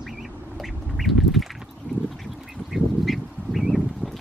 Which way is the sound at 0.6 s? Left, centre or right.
Centre.